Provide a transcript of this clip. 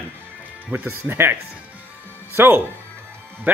With the snacks. So,